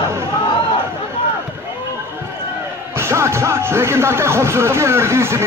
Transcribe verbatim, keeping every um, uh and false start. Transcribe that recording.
شات، لیکن داتے خوبصورتی انرژی.